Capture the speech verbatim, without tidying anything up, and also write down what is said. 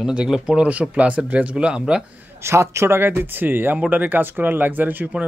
যেগুলো পনেরোশো প্লাসের ড্রেসগুলো আমরা সাতশো টাকায় দিচ্ছি। এমব্রয়ডারি কাজ করার লাক্সারি শিফনের।